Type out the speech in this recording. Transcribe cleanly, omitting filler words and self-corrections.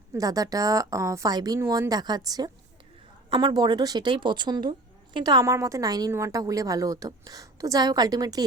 দাদাটা 5 in 1 দেখাচ্ছে। আমার বরেরও সেটাই পছন্দ, কিন্তু আমার মতে 9 in 1টা হলে ভালো হতো। তো যাই হোক, আলটিমেটলি।